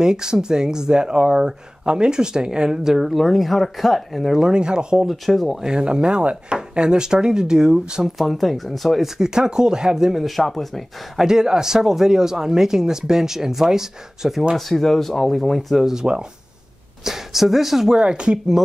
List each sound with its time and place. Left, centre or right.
0.0 s speech: centre
3.0 s speech: centre
4.4 s speech: right
5.0 s speech: centre
5.6 s speech: centre
8.2 s speech: centre
9.2 s speech: centre
10.2 s speech: centre
11.1 s speech: centre
14.7 s speech: centre
15.8 s speech: centre
17.9 s speech: right